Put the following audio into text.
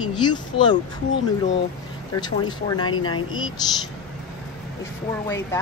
Ufloat pool noodle. They're $24.99 each. A four-way